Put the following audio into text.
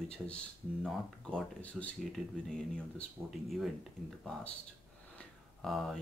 Which has not got associated with any of the sporting event in the past.